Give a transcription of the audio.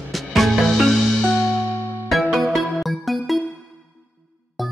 (no speech)